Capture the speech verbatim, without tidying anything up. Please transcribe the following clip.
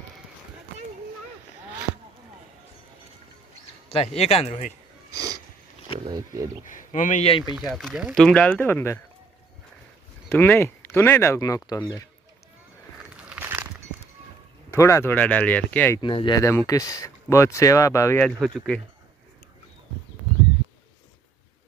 एक आंध्र है। चलो एक दे दो। मम्मी यही पैसा आपी जाओ। तुम डालते हो अंदर? तुम नहीं, तू नहीं डाल नोक तो अंदर। थोड़ा थोड़ा डाल यार, क्या इतना ज्यादा। मुकेश बहुत सेवा भावी आज हो चुके हैं।